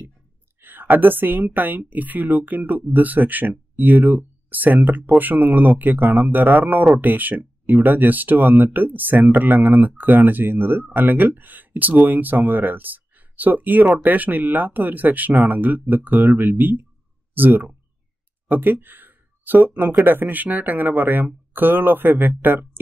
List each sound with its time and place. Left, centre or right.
0.6 s speech: right